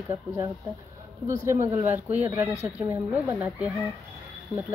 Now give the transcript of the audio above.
का पूजा होता है। तो दूसरे मंगलवार को ही आर्द्रा नक्षत्र में हम लोग बनाते हैं। मतलब।